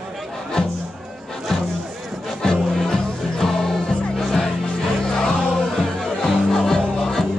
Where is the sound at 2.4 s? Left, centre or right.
Left.